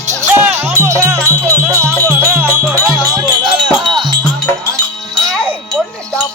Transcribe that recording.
ஆம்போல ஆம்போல ஆம்போல ஆம்போல ஆம்போல. பொண்ணு.